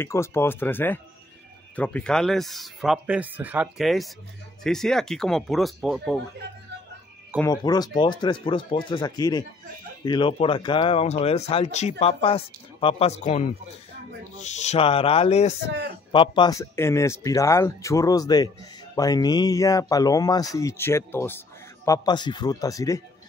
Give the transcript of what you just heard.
Ricos postres, ¿eh? Tropicales, frappes, hot cakes. Sí, aquí como puros postres aquí. Y luego por acá vamos a ver salchi, papas, papas con charales, papas en espiral, churros de vainilla, palomas y chetos, papas y frutas, ¿sí?